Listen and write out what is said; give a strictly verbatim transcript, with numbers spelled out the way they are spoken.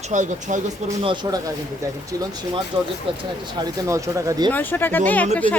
ছয় গজ, ছয় গজ পড়বে নয়শো টাকা কিন্তু। দেখেন চিলন সীমার জর্জেট পাচ্ছেন একটা শাড়িতে নয়শো টাকা দিয়ে। নয়শো টাকা দিয়ে একটা।